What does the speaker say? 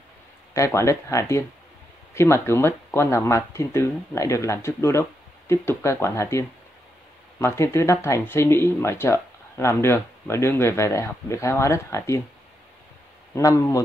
cai quản đất Hà Tiên. Khi Mạc Cửu mất, con là Mạc Thiên Tứ lại được làm chức đô đốc, tiếp tục cai quản Hà Tiên. Mạc Thiên Tứ đắp thành, xây lũy, mở chợ, làm đường và đưa người về đại học để khai hóa đất Hà Tiên. Năm.